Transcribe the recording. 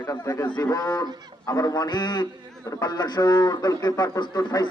এখান থেকে জীবন, আবার মানিক, পাল্লার শট, গোলকিপার প্রস্তুত।